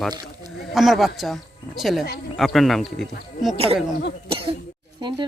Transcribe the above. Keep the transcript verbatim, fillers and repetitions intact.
আমার বাচ্চা ছেলে। আপনার নাম কি দিদি? মুক্তা বেগম।